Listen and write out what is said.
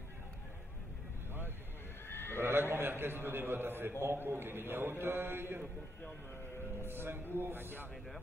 Voilà, la grand-mère Casino des Mottes a fait Banco qui a gagné à Auteuil. 5 courses.